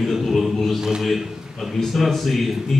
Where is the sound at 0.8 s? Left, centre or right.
Centre.